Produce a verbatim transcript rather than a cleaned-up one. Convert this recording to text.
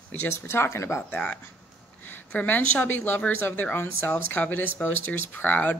We just were talking about that. For men shall be lovers of their own selves, covetous, boasters, proud,